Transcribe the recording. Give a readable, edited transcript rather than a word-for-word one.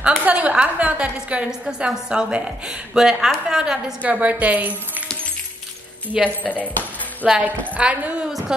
I'm telling you, I found out this girl, and it's gonna sound so bad, but I found out this girl's birthday yesterday. Like, I knew it was close.